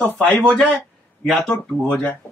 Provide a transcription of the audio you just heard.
तो 5 हो जाए या तो 2 हो जाए।